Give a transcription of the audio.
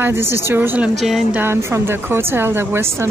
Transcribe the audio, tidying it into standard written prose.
Hi, this is Jerusalem Jane down from the Kotel, the Western